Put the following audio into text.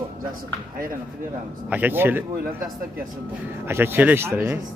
Jasur, xayrini qilib beramiz. Aka, Bo'ylab доставка si bor. Aka, kelishtiring.